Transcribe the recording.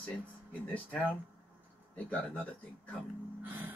Synths in this town, they got another thing coming.